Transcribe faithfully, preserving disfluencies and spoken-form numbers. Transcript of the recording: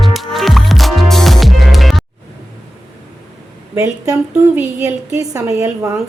Welcome to V L K சமையல். வாங்க.